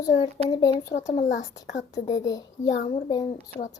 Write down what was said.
Öğretmeni benim suratıma lastik attı dedi. Yağmur benim suratıma.